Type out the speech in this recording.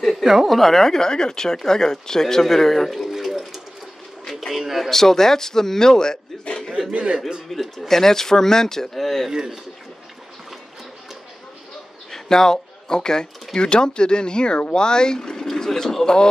Yeah, hold on here. I gotta check. I gotta take some video here. So that's the millet, This is the millet, real millet. And that's fermented. Yes. Now, okay, you dumped it in here. Why? This one is over.